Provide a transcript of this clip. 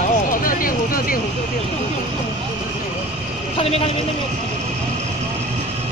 哦，这个电弧，这个电弧，这个电弧，看那边，看那边，那边。